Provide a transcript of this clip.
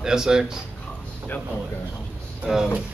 SX. Yep. Okay.